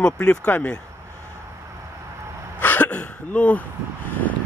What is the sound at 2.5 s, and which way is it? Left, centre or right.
Throat clearing, left.